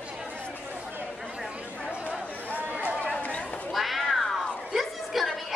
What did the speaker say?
Wow, this is going to be